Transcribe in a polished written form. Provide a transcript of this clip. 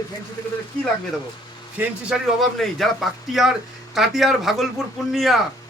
Fancy থেকে কি লাগবে দেখো, ফেন্সি শাড়ির অভাব নেই। যারা পাকটিয়ার, কাটিয়ার, ভাগলপুর, পূর্ণিয়া,